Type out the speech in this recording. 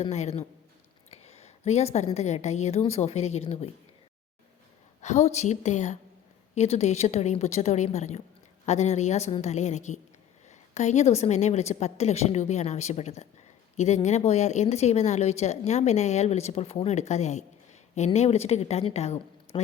എന്നായിരുന്നു. റിയാസ് പറഞ്ഞത് കേട്ട യദുവും സോഫയിലേക്ക് ഇരുന്നു പോയി. How cheap they are, Yadu ദേഷ്യത്തോടെയും പുച്ഛത്തോടെയും പറഞ്ഞു. അതിന് റിയാസ് ഒന്ന് തലയനക്കി. കഴിഞ്ഞ ദിവസം എന്നെ വിളിച്ച് 10 ലക്ഷം രൂപയാണ് ആവശ്യപ്പെട്ടത്. ഇതെങ്ങനെ പോയാൽ എന്ത് ചെയ്യുമെന്ന് ആലോചിച്ച് ഞാൻ പിന്നെ അയാൾ വിളിച്ചപ്പോൾ ഫോൺ എടുക്കാതെയായി. എന്നെ വിളിച്ചിട്ട് കിട്ടാഞ്ഞിട്ടാകും.